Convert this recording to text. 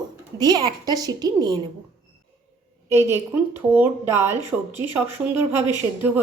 দিয়ে একটা সিটি নিয়ে নেব। এই দেখুন, থোড়, ডাল, সবজি সব সুন্দরভাবে সেদ্ধ।